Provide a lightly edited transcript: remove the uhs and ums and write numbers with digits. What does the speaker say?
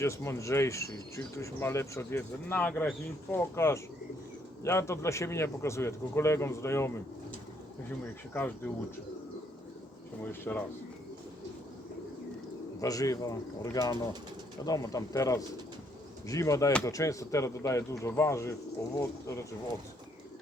Jest mądrzejszy, czy ktoś ma lepszą wiedzę, nagraj film, pokaż. Ja to dla siebie nie pokazuję, tylko kolegom, znajomym. Musimy, jak się każdy uczy. Się jeszcze raz. Warzywa, organo. Wiadomo, tam teraz zima daje to często, teraz dodaję dużo warzyw, owoców, znaczy owoców.